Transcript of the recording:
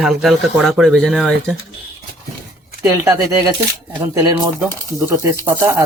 হালকা হালকা কড়া করে ভেজে নেওয়া হয়েছে। তেলটা তেতে গেছে, এখন তেলের মধ্যে দুটো তেজপাতা আর